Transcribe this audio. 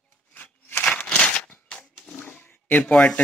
এরপর একটা।